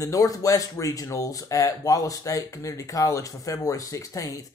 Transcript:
The Northwest Regionals at Wallace State Community College for February 16th.